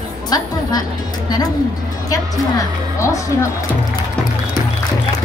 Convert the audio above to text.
バッターは7番キャッチャー大城。